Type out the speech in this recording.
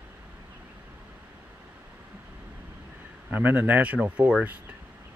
I'm in a national forest.